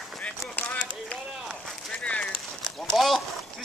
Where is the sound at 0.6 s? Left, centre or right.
Centre.